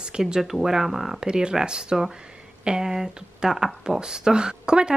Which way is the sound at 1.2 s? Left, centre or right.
Right.